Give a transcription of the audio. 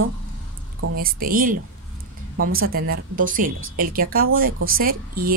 Con este hilo vamos a tener dos hilos, el que acabo de coser y